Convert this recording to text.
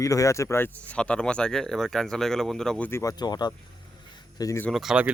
বিল হয়ে আছে প্রায় 7-8 মাস আগে, এবার ক্যান্সেল হয়ে গেলো বন্ধুরা, বুঝতেই পারছো হঠাৎ সেই জিনিসগুলো খারাপই।